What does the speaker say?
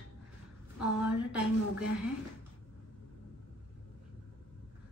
और टाइम हो गया है।